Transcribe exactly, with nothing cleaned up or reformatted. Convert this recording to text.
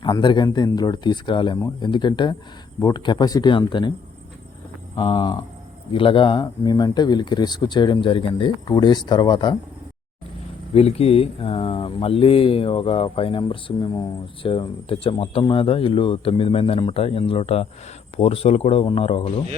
అందరికంటే ఇందులో తీసుకురాలేము, ఎందుకంటే బోట్ కెపాసిటీ అంతని. ఇలాగా మేమంటే వీళ్ళకి రిస్క్ చేయడం జరిగింది. టూ డేస్ తర్వాత వీళ్ళకి మళ్ళీ ఒక ఫైవ్ నెంబర్స్ మేము తెచ్చే మొత్తం మీద వీళ్ళు తొమ్మిది మంది అనమాట. ఇందులో పోలీసు వాళ్ళు కూడా ఉన్నారు ఒకరు.